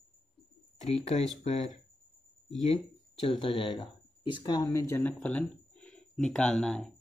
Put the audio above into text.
3 का स्क्वायर, ये चलता जाएगा। इसका हमें जनक फलन निकालना है।